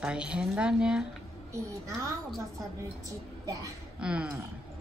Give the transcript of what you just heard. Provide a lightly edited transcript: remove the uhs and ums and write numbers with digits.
大変だね。いいな、おばさんのうちって。うん。